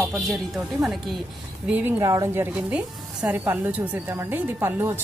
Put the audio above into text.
Copper zari తోటి మనకి weaving రావడం జరిగింది. ఒకసారి పళ్ళు చూసేద్దామండి. ఇది పళ్ళు.